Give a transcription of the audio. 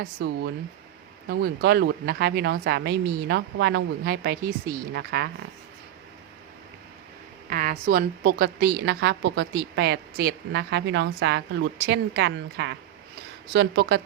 0น้องหวึงก็หลุดนะคะ พี่น้องจ๋าไม่มีเนาะเพราะว่าน้องหวึงให้ไปที่ 4 นะคะ ส่วนปกตินะคะ ปกติ 87 นะคะ พี่น้องจ๋าหลุดเช่นกันค่ะ ส่วนปก